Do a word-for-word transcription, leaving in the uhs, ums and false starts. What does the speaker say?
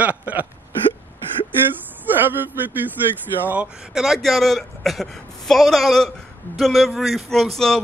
It's seven fifty-six, y'all. And I got a four dollar delivery from Subway.